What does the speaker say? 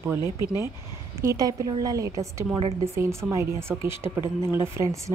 പോലെ. പിന്നെ ഈ ടൈപ്പിലുള്ള ലേറ്റസ്റ്റ് മോഡൽ ഡിസൈൻസും ഐഡിയാസും ഒക്കെ ഇഷ്ടപ്പെടുന്ന നിങ്ങളുടെ ഫ്രണ്ട്സിന്.